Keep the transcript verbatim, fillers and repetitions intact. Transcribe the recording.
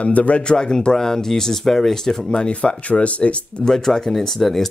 Um, the Red Dragon brand uses various different manufacturers. It's Red Dragon, incidentally, is